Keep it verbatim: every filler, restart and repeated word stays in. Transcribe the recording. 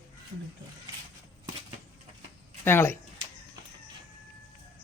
ഞങ്ങളെ.